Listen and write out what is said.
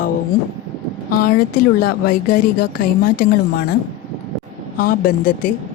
ആഴത്തിലുള്ള വൈകാരിക കൈമാറ്റങ്ങളുമാണ് ആ ബന്ധത്തെ.